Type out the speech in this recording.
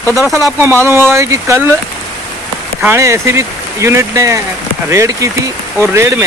तो दरअसल आपको मालूम होगा कि कल थाने एसीबी यूनिट ने रेड की थी और रेड में।